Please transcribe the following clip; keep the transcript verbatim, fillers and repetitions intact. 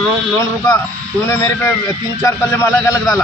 Loan रुका तो उन्हें मेरे पे तीन चार कलम अलग अलग डाला।